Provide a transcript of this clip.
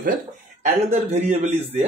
Another variable is there.